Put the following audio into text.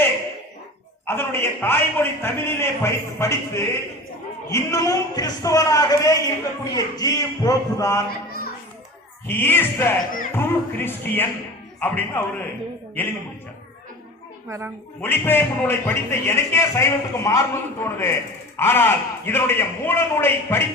அதனுடைய தாய்மொழி தமிழிலே படித்து இன்னமும் கிறிஸ்தவனாகவே இருக்கக்கூடிய ஜி போப்பு தான் he is the true Christian அப்படின்னு அவரு எழுதி முடிச்சார். மொழிபெயர்ப்பு நூலை படித்த எனக்கே சைவத்துக்கு மாறணும்னு தோணுது. ஆனால் இதனுடைய மூல நூலை படித்த